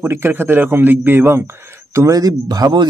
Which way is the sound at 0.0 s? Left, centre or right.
Right.